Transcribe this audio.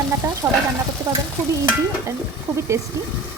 রান্নাটা সবাই রান্না করতে পারবেন, খুবই ইজি অ্যান্ড খুবই টেস্টি।